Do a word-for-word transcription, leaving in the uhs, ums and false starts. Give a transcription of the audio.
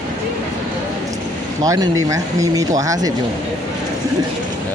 ร้อยหนึ่งดีไหมมีมีตั๋วห้าสิบอยู่